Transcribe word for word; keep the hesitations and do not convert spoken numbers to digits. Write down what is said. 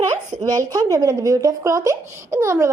Friends, welcome to the Beauty of Clothing. ഇന്ന് നമ്മൾ.